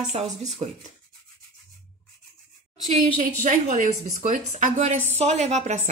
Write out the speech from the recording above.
Assar os biscoitos. Prontinho, gente, já enrolei os biscoitos, agora é só levar pra assar.